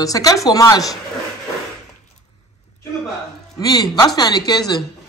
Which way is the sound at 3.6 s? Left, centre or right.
Centre.